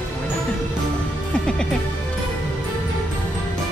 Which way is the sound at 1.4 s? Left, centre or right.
Centre.